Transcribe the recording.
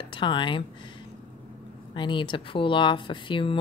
Time. I need to pull off a few